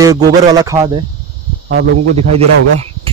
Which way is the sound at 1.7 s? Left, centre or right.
Right.